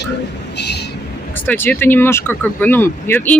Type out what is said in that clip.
Кстати, это немножко как бы, ну, я